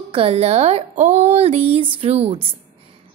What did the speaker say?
Color all these fruits.